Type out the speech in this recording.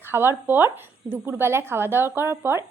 খাওয়ার পর, দুপুরবেলায় খাওয়া দাওয়া করার পর।